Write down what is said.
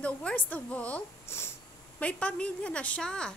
The worst of all, may pamilya na siya.